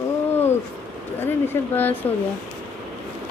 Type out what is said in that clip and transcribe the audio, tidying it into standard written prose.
ओ अरे निशा बस हो गया।